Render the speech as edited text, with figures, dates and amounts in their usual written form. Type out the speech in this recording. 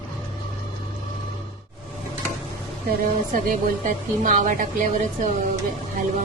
तर सगळे बोलतात की मावा टाकल्यावरच हलवा.